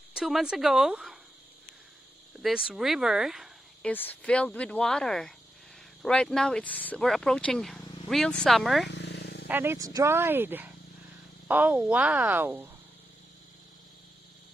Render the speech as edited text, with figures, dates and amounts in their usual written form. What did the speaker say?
2 months ago, this river is filled with water. Right now, we're approaching real summer and it's dried. Oh, wow.